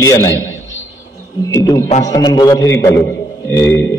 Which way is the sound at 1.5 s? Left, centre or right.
Centre.